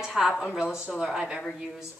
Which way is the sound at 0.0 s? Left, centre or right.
Centre.